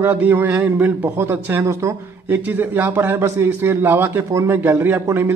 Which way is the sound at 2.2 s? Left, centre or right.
Right.